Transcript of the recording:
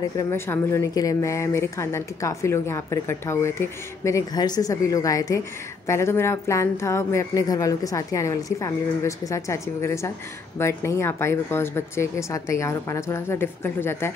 कार्यक्रम में शामिल होने के लिए मैं, मेरे ख़ानदान के काफ़ी लोग यहाँ पर इकट्ठा हुए थे। मेरे घर से सभी लोग आए थे। पहले तो मेरा प्लान था मैं अपने घर वालों के साथ ही आने वाली थी, फैमिली मेम्बर्स के साथ, चाची वगैरह के साथ, बट नहीं आ पाई because बच्चे के साथ तैयार हो पाना थोड़ा सा डिफ़िकल्ट हो जाता है।